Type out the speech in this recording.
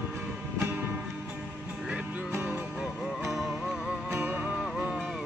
Itu bohong.